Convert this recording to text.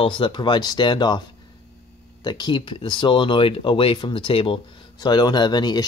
That provide standoff, that keep the solenoid away from the table, so I don't have any